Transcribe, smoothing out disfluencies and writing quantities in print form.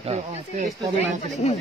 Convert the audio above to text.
त्यो।